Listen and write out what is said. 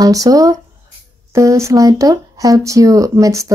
Also, the slider helps you match the